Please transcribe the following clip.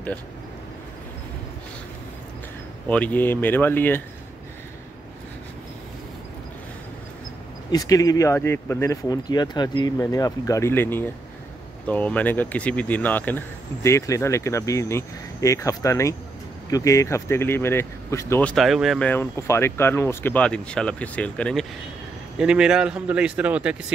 इधर। और ये मेरे वाली है, इसके लिए भी आज एक बंदे ने फ़ोन किया था, जी मैंने आपकी गाड़ी लेनी है, तो मैंने कहा किसी भी दिन आके ना देख लेना, लेकिन अभी नहीं, एक हफ़्ता नहीं, क्योंकि एक हफ़्ते के लिए मेरे कुछ दोस्त आए हुए हैं, मैं उनको फ़ारिग कर लूँ, उसके बाद इंशाल्लाह फिर सेल करेंगे। यानी मेरा अल्हम्दुलिल्लाह इस तरह होता है कि।